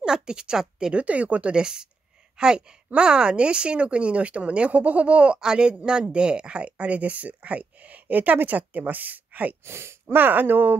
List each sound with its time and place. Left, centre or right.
0.0 s a woman's voice: right
0.9 s speech: right
1.5 s speech: right
5.4 s speech: right
10.1 s speech: right